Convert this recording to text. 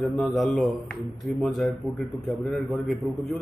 जेन्ना जाल्लो, in 3 months I put it to cabinet and got it approve to give.